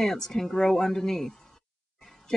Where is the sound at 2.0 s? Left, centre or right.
Centre.